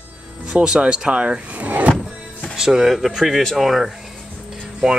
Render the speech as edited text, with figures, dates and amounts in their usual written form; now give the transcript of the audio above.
Full-size tire. So the previous owner wanted